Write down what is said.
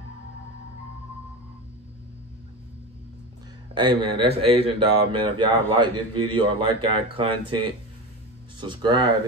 Hey man, that's Asian Doll, man. If y'all like this video or like our content, subscribe.